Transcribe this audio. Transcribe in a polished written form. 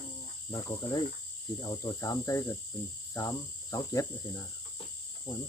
บางคนก็เลยสิเอาตัวสามใส่ก็เป็น327จังซี่นะโอ้ยมัน